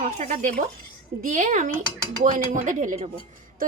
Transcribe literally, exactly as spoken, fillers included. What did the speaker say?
মশলাটা দেব, দিয়ে আমি বয়নের মধ্যে ঢেলে নেবো। তো।